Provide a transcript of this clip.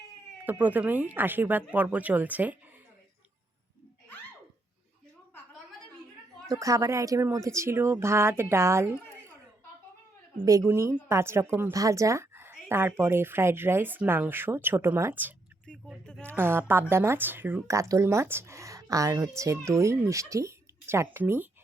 তো প্রথমেই আশীর্বাদ পর্ব চলছে। তো খাবারের আইটেমের মধ্যে ছিল ভাত, ডাল, বেগুনি, 5 রকম ভাজা, তারপরে ফ্রাইড রাইস, মাংস, ছোটো মাছ, পাবদা মাছ, কাতল মাছ, আর হচ্ছে দই, মিষ্টি, চাটনি।